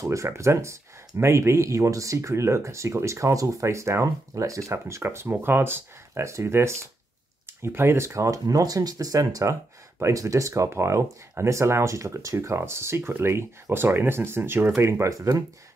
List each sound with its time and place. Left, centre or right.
0.0 s speech: right
4.8 s speech: right
10.7 s speech: right
15.0 s speech: right